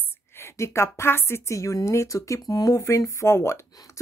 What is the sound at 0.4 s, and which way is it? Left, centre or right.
Speech, left.